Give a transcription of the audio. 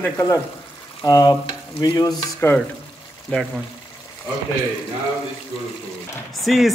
The color, we use skirt, that one. Okay, now this beautiful. See.